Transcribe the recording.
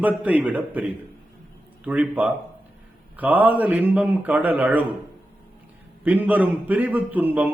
இன்பத்தை விட பெரிது. துழிப்பா, காதல் இன்பம் கடல் அளவு, பின்வரும் பிரிவு துன்பம்.